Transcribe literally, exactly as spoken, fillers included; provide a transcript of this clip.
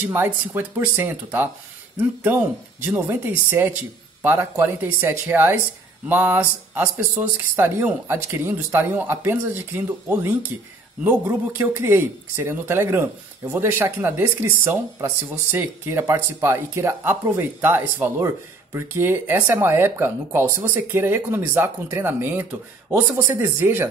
De mais de cinquenta por cento, tá? Então, de noventa e sete para quarenta e sete reais, mas as pessoas que estariam adquirindo, estariam apenas adquirindo o link no grupo que eu criei, que seria no Telegram. Eu vou deixar aqui na descrição para se você queira participar e queira aproveitar esse valor, porque essa é uma época no qual, se você queira economizar com treinamento ou se você deseja